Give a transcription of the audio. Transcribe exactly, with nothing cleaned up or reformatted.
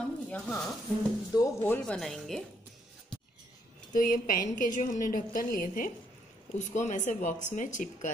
हम यहाँ दो होल बनाएंगे। तो ये पेन के जो हमने ढक्कन लिए थे उसको हम ऐसे बॉक्स में चिपका।